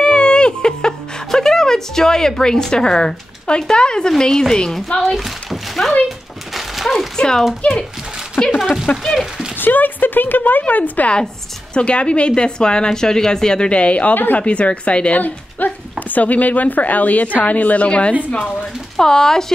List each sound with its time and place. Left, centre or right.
0.0 s a sound: left
1.3 s a woman's voice: centre
5.1 s a sound: centre
7.2 s speech: centre
7.6 s a woman's voice: left
8.9 s a woman's voice: left
9.6 s speech: left
10.7 s a woman's voice: left
11.7 s a woman's voice: left
14.1 s a woman's voice: left
14.4 s a woman's voice: left
17.8 s a woman's voice: left
18.9 s a woman's voice: centre